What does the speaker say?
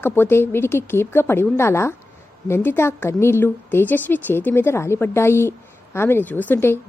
కాకపోతే వీడికి కీప్గా పడి ఉండాలా? నందిత కన్నీళ్లు తేజస్వి చేతి మీద రాలిపడ్డాయి. ఆమెను చూస్తుంటే.